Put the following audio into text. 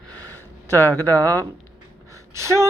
자, 그 다음 추운.